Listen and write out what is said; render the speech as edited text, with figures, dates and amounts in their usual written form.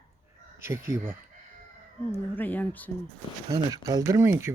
Çekiyor bak. Oraya yanıp sönüyor. Hani kaldırmayın ki.